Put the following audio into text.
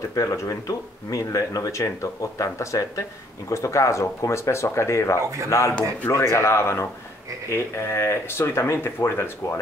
Per la gioventù, 1987. In questo caso, come spesso accadeva, l'album lo regalavano e solitamente fuori dalle scuole.